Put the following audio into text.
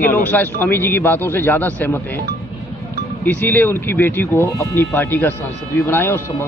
लोग शायद स्वामी जी की बातों से ज़्यादा सहमत हैं, इसीलिए उनकी बेटी को अपनी पार्टी का सांसद भी बनाए और संभव।